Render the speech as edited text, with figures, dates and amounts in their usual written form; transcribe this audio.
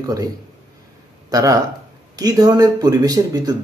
করে, তারা কি ধরনের পরিবেশের ভিতর।